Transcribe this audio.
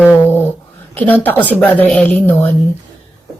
Kinontak ko si Brother Eli noon.